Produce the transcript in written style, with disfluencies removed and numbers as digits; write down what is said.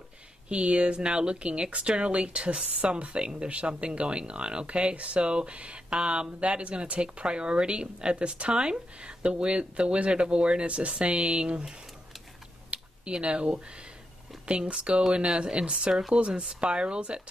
He is now looking externally to something. There's something going on, okay? So that is going to take priority at this time. The Wizard of Awareness is saying, you know, things go in circles and spirals at